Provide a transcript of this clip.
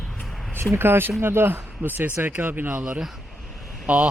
Şimdi karşımda da bu SSK binaları. A.